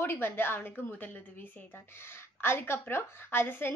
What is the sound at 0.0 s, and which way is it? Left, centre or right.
A woman's voice, left.